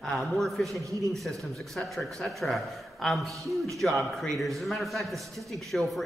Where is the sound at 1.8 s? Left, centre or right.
Centre.